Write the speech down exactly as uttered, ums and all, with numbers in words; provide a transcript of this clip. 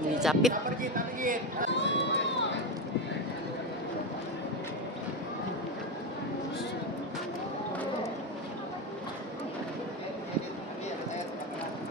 Dicapit.